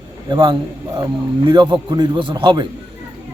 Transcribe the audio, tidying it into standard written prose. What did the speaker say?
এবং নিরপেক্ষ নির্বাচন হবে।